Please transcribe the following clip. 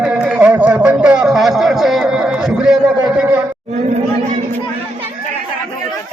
और सरपंच का खासतौर से शुक्रिया अदा करते हैं।